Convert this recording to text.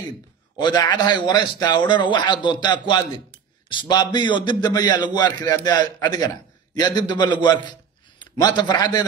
Oo idaacadaha ay wareystaa odhanoo waxaad doontaa ku hadlin. Isbaabiyo dib dambe yaa lagu arki, adigana yaa dib dambe lagu arki. Maanta farxaddeeda.